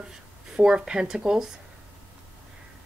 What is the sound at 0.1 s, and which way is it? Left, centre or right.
Speech, centre.